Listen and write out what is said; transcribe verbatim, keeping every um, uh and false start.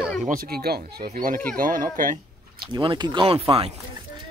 He wants to keep going. So if you want to keep going, okay. You want to keep going, fine.